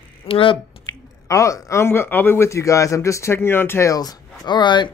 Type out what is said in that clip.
I'll be with you guys. I'm just checking in on Tails. All right.